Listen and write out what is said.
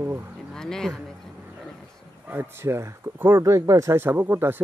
Imane ami khan imane ase. Acha, ghor to ekbar sai sabo kot ase?